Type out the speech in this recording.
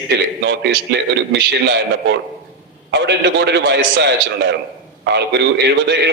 North ഈസ്റ്റിലെ ഒരു മിഷനിലായിരുന്നപ്പോൾ അവിടെ എന്റെ കൂടെ ഒരു വയസ്സായ അച്ഛനുണ്ടായിരുന്നു. ആൾക്കൊരു 70